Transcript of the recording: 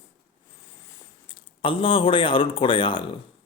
அல்லாஹுடைய அருட்கொடையால்.